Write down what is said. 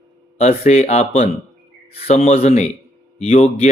असे आपण समजणे योग्य.